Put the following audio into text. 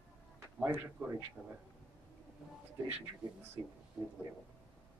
Майже коричневе, з трішечки синім відливом.